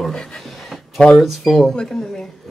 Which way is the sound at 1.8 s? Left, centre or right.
Left.